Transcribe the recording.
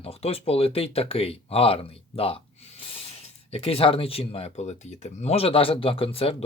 Хтось полетить такий, гарний, да. Якийсь гарний чин має полетіти. Може, навіть на концерт.